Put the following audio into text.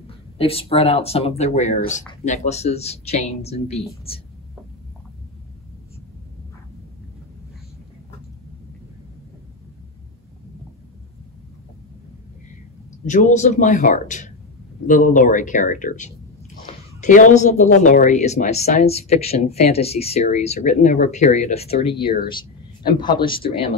They've spread out some of their wares, necklaces, chains, and beads. Jewels of My Heart, the Lalaurie characters. Tales of the Lalaurie is my science fiction fantasy series written over a period of 30 years and published through Amazon.